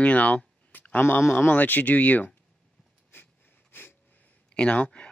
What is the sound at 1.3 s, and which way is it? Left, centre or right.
A man's voice, left.